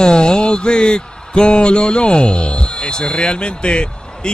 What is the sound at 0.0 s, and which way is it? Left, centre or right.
Mantra, left.